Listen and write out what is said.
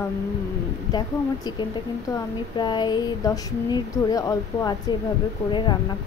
দেখো আমার চিকেনটা কিন্তু আমি প্রায় 10 মিনিট ধরে অল্প আঁচে এভাবে করে রান্না।